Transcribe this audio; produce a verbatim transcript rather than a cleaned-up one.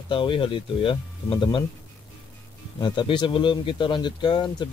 Mengetahui hal itu ya, teman-teman. Nah, tapi sebelum kita lanjutkan.